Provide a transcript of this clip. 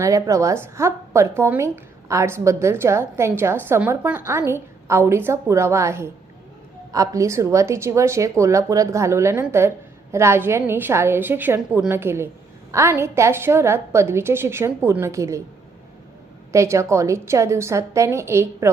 प्रवास हा परफॉर्मिंग आर्ट्सबद्दलच्या त्यांच्या समर्पण आणि आवडीचा पुरावा आहे. आपली सुरुवातीची वर्षे कोल्हापुरात घालवल्यानंतर राज यांनी शालेय शिक्षण पूर्ण केले आणि त्याच शहरात पदवीचे शिक्षण पूर्ण केले. त्याच्या कॉलेजच्या दिवसात त्याने एक.